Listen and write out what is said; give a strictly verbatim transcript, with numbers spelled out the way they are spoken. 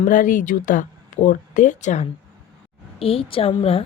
চামড়ারই জুতা পরতে চান। এই চামড়া।